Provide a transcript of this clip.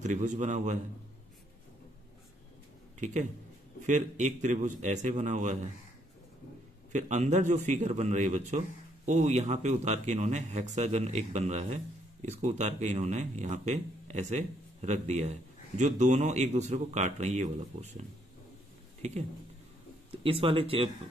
त्रिभुज बना हुआ है, ठीक है, फिर एक त्रिभुज ऐसे बना हुआ है, फिर अंदर जो फिगर बन रही है बच्चों वो यहाँ पे उतार के इन्होंने हेक्सागन एक बन रहा है, इसको उतार के इन्होंने यहाँ पे ऐसे रख दिया है, जो दोनों एक दूसरे को काट रहे हैं, ये वाला पोर्शन, ठीक है। तो इस वाले